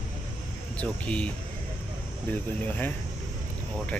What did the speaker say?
जो कि बिल्कुल न्यू है। और।